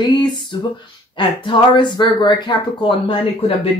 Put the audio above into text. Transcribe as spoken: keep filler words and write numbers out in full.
Released a Taurus, Virgo, or Capricorn man. It could have been.